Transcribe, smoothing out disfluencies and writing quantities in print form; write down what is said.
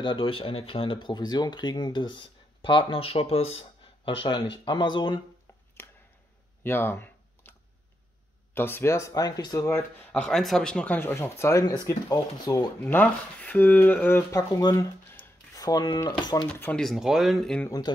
Dadurch eine kleine Provision kriegen des Partnershoppers, wahrscheinlich Amazon. Ja, das wäre es eigentlich soweit. Ach, eins habe ich noch, kann ich euch noch zeigen. Es gibt auch so Nachfüllpackungen von diesen Rollen in